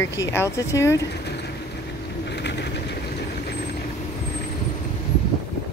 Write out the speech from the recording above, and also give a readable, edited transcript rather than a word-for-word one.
Cherokee altitude.